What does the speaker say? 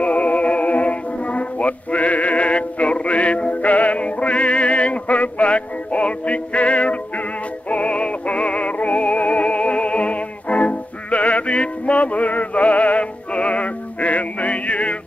What victory can bring her back all she cared to call her own? Let each mother's answer in the years.